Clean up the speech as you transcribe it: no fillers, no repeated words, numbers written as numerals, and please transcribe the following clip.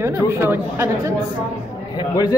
I'm showing Penitence. What is it?